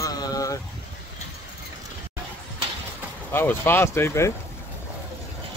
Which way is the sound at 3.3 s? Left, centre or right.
Centre.